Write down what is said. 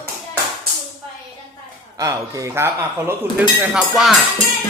ที่ได้ทุนไปด้านใต้ค่ะ โอเคครับเคารพทุนลึกนะครับว่า